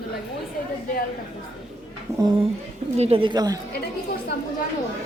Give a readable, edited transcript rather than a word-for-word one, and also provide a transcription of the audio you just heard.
লাগে ওই সাইডের দেয়ালটা করছে। দুইটা দিকে। এটা কি করছে আম্মু জানো?